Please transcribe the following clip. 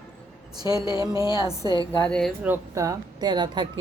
ছেলে মেয়ে আছে, ঘাড়ের রগটা তেরা থাকে।